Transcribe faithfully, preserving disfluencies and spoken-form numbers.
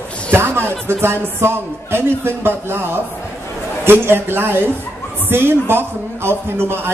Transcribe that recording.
Damals mit seinem Song Anything But Love ging er gleich zehn Wochen auf die Nummer.